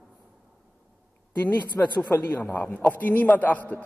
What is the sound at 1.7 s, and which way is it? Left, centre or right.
A man's voice, left.